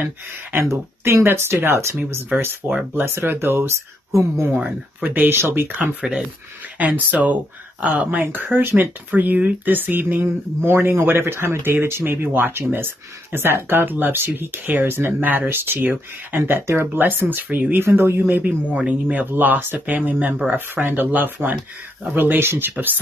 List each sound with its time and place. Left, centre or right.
0.0 s speech: right
0.6 s speech: right
4.1 s speech: right
5.0 s speech: right
6.0 s speech: centre
6.8 s speech: right
17.8 s speech: right
18.2 s speech: right
19.3 s speech: right